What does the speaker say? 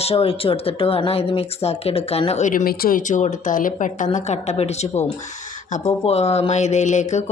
ഒഴിച്ചു കൊടുത്തിട്ട് വേണം ഇത് മിക്സാക്കി എടുക്കാൻ. ഒരുമിച്ച് ഒഴിച്ചു കൊടുത്താൽ പെട്ടെന്ന് കട്ട പിടിച്ച് പോകും. അപ്പോൾ മൈദയിലേക്ക്.